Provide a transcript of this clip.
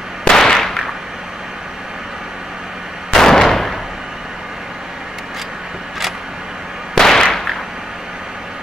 (no speech)